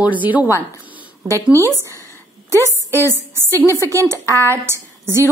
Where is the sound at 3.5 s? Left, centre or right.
Left.